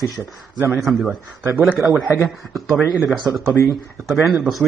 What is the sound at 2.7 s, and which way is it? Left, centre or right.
Speech, centre.